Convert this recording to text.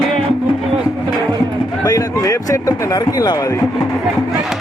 మరి నాకు వేప చెట్టు ఉంటే నరికిలావా అది?